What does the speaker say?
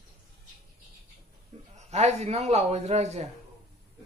ꯍꯥꯏꯁꯤ ꯅꯪ ꯂꯥꯛꯑꯣꯏꯗ꯭ꯔꯥ ꯍꯥꯏꯁꯦ?